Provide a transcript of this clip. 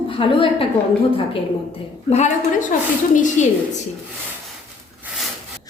ভালো একটা গন্ধ থাকে এর মধ্যে। ভালো করে সব কিছু মিশিয়ে নিচ্ছি।